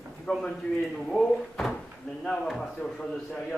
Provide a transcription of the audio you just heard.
Comme tu es nouveau, maintenant on va passer aux choses sérieuses.